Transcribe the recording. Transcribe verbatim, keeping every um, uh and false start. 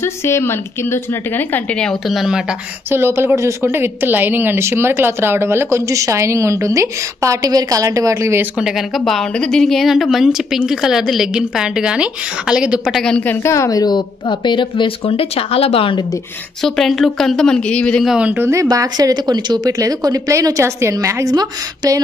Same మనకి కింద వచ్చినట్టుగానే continue అవుతుంది అనమాట. సో లోపల కూడా చూసుకుంటే విత్ లైనింగ్ అండి. షిమ్మర్ క్లాత్ రావడం వల్ల కొంచెం షైనింగ్ ఉంటుంది. పార్టీ వేర్కి అలాంటి వాటికి వేసుకుంటే కనుక బాగుంటుంది. దీనికి ఏంటంటే మంచి పింక్ కలర్ది లెగ్గిన్ ప్యాంట్ కానీ అలాగే దుప్పట కానీ కనుక మీరు పేరప్ వేసుకుంటే చాలా బాగుంటుంది. So front look అంతా మనకి ఈ విధంగా ఉంటుంది. బ్యాక్ సైడ్ అయితే కొన్ని చూపించలేదు, కొన్ని ప్లెయిన్ వచ్చేస్తాయి అండి. Maximum plain.